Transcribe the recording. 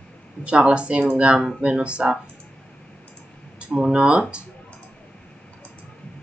אפשר לשים גם בנוסף תמונות.